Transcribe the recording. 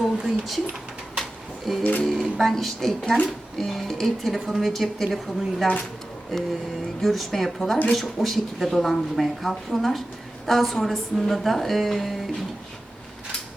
Olduğu için ben işteyken ev telefonu ve cep telefonuyla görüşme yapıyorlar ve o şekilde dolandırmaya kalkıyorlar. Daha sonrasında da.